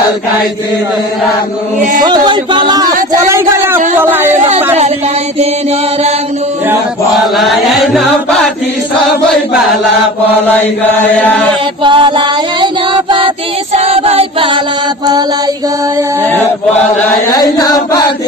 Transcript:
सबै पाला पलाइ गया, पलाएन पाती। पलाएन पाती सबै पाला पलाइ गया। पलाएन पाती सबै पाला पलाइ गया। पलाएन पाती।